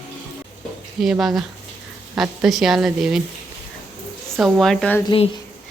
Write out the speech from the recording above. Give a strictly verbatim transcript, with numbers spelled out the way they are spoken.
हे बघा, आत्ताशी आला देवेन. सव्वा आठ वाजले.